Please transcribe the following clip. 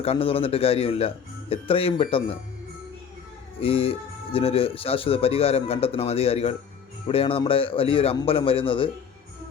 കണ്ണു തുറന്നിട്ട് കാര്യമില്ല. എത്രയും പെട്ടെന്ന് ഇതിനൊരു ശാശ്വത പരിഹാരം കണ്ടെത്തണം അധികാരികൾ. ഇവിടെയാണ് നമ്മുടെ വലിയൊരു അമ്പലം വരുന്നത്.